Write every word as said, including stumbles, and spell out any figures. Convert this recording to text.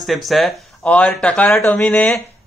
Tips है। और टकारा Tommy ने।